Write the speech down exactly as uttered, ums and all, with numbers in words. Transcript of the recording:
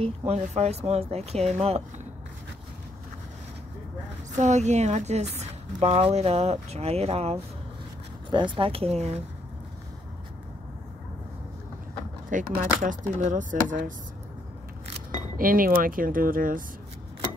One of the first ones that came up. So again, I just ball it up, dry it off best I can. Take my trusty little scissors. Anyone can do this.